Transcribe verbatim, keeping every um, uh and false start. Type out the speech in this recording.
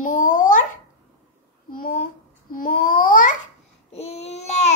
More, more, more, less.